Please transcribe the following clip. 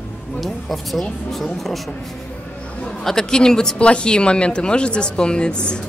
Ну, а в целом хорошо. А какие-нибудь плохие моменты можете вспомнить?